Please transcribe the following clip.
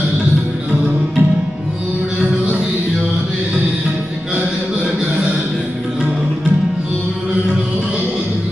મૂળડો હિયો રે ગર્ભ ગલગડો મૂળડો.